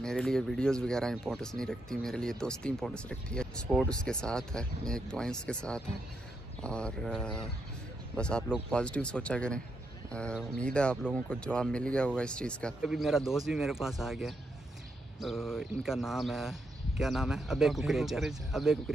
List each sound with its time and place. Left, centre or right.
0.0 s speech: centre